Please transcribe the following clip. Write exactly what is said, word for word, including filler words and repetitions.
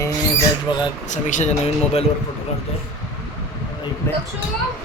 दर्श बघा, समीक्षाच्या नवीन मोबाईलवर फोटो काढतोय इकडे.